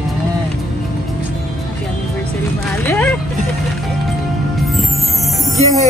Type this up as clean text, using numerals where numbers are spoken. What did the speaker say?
Happy anniversary, Mahal. Yay!